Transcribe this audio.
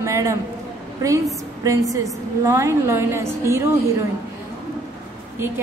Madam, prince, princess, lion, lioness, hero, heroine. ये क्या?